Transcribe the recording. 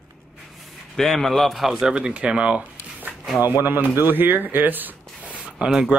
Damn, I love how everything came out. What I'm gonna do here is I'm gonna grab